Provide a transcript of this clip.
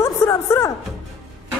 بسرعة بسرعة.